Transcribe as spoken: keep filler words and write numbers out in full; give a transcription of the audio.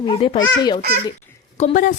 మీదే పైచేయి అవుతుంది. కుంభరాశి.